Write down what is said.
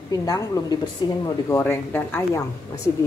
Pindang belum dibersihin, mau digoreng, dan ayam masih di.